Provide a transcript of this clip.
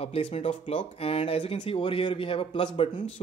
placement of clock. And as you can see over here, we have a plus button. So